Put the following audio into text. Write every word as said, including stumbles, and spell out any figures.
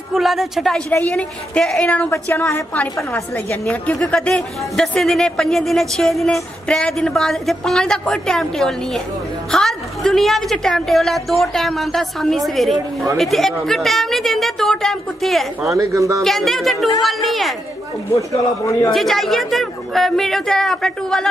स्कूलां दे छटाई छटाइयै नी ते इन्हां नूं बच्चेआं नूं असें पानी भरन वास्ते लेई जन्ने आं, क्योंकि कदें दसें दिनें, पंजें दिनें, छे दिनें, त्रै दिन बाद इत्थै पानी दा कोई टाइम टेबल नहीं है। हर दुनिया विच टाइम टेबल है, दो टाइम आंदा शामी सवेरे, इत्थै इक टाइम नहीं दिंदे, दो टाइम कुत्थे है? पानी गंदा। कहंदे उत्थे ट्यूबवैल नहीं है। मुश्क वाला पानी। जे जाइए उत्थे मेरे उत्थे अपना ट्यूबवैल।